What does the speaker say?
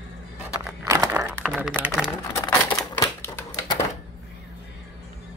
Ito na rin natin.